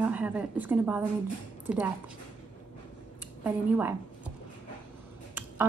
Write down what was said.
Don't have it. It's going to bother me to death. But anyway.